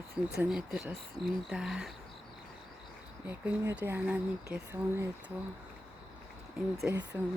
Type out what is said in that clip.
말씀 전해드렸습니다. 네, 긍휼의 하나님께서 오늘도 임재에서.